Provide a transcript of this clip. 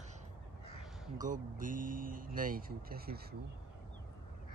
गोभी नहीं, चूतिया सिरसू।